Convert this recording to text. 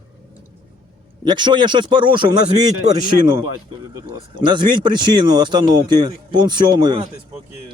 Якщо я щось порушив, назвіть причину. Ім'я по батькові, будь ласка. Назвіть причину остановки. Пункт 7. Поки.